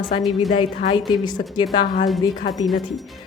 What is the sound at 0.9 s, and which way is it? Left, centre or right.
Speech, centre.